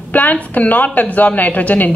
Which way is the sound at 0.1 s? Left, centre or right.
Left.